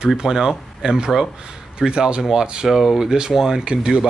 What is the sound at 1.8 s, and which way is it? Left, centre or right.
Speech, right.